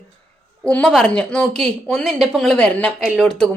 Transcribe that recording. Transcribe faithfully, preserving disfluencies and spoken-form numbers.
ഉമ്മ പറഞ്ഞു, നോക്കി ഒന്ന് എന്റെ ഒപ്പം നിങ്ങൾ വരണം എല്ലായിടത്തും.